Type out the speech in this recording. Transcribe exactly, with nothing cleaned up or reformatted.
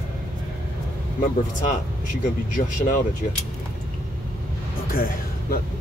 Remember, if it's hot, she's gonna be jushing out at you. Okay, not.